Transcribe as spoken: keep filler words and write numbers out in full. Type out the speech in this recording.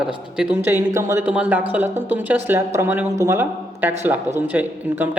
असतं. ते तुमच्या इन्कममध्ये तुम्हाला दाखवावं लागतं. तुमच्या स्लॅबप्रमाणे मग तुम्हाला टॅक्स लागतो तुमच्या इन्कम.